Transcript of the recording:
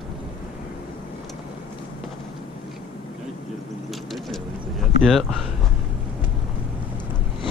Yep.